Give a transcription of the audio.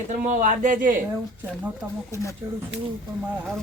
ખેતરમાં વાર દેજે. હું ચેનો તમાકુ મચેડું છું, પણ મારે હારું.